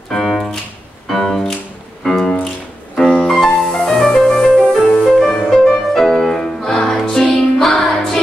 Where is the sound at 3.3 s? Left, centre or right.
Centre.